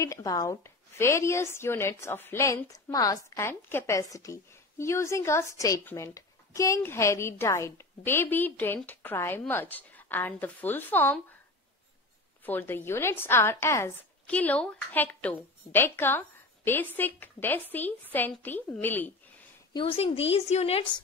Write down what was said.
About various units of length, mass and capacity using a statement. King Harry died, baby didn't cry much, and the full form for the units are as kilo, hecto, deca, basic, deci, centi, milli. Using these units,